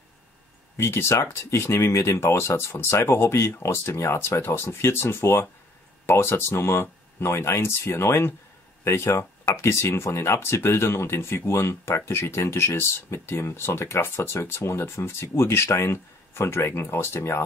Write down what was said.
Wie gesagt, ich nehme mir den Bausatz von Cyberhobby aus dem Jahr 2014 vor, Bausatznummer 9149, welcher abgesehen von den Abziehbildern und den Figuren praktisch identisch ist mit dem Sonderkraftfahrzeug 250 Urgestein von Dragon aus dem Jahr